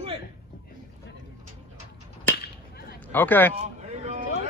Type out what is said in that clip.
Okay.